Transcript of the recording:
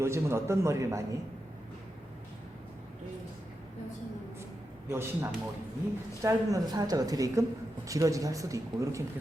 요즘은 어떤 머리를 많이 해? 여신 앞머리. 짧으면서 살짝 어떻게 되게끔 길어지게 할 수도 있고 이렇게.